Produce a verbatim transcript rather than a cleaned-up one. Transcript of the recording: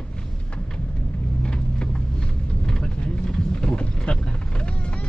ไปไหน ទឹក.